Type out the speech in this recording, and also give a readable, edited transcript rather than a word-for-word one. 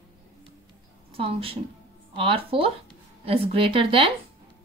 Function R4 is greater than.